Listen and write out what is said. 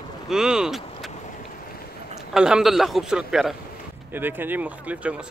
अल्हम्दुलिल्लाह, खूबसूरत प्यारा। ये देखें जी, मुख्तलिफ जगहों से।